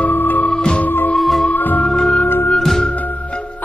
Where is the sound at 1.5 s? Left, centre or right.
Left.